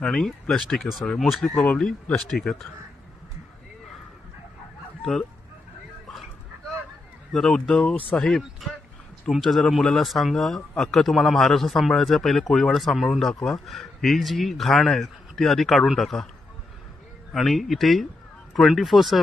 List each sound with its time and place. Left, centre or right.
0.0 s speech: centre
1.0 s speech: centre
1.5 s speech: left
2.2 s speech: centre
7.3 s speech: centre
7.7 s speech: centre
8.2 s speech: centre
17.3 s speech: centre